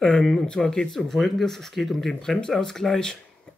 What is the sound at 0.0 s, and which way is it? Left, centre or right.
Speech, left.